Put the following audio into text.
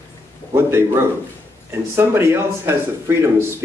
what they wrote, and somebody else has the freedom of speech.